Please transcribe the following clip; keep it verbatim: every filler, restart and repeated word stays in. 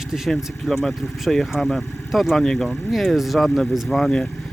Tysięcy kilometrów przejechane. To dla niego nie jest żadne wyzwanie.